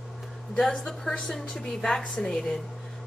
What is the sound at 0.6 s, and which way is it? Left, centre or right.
A woman's voice, centre.